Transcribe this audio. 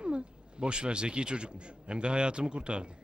Mı? Boş ver, zeki çocukmuş. Hem de hayatımı kurtardı.